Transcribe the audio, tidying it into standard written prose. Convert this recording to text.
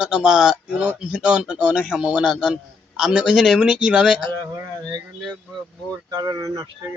বা কোনো কিছু তো অন্তত অনেক সম্ভাবনা। কারণ আপনি কইছেন এমনি কীভাবে? এগুলো বোর কারণে নষ্ট।